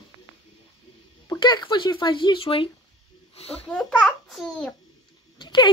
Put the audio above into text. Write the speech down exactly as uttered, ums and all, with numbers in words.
Por que é que você faz isso, hein? Porque tá tio. O que, que é